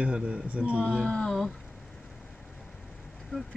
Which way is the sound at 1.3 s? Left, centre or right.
Centre.